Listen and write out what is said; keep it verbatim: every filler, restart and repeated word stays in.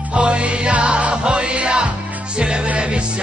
Hoja, hoja,.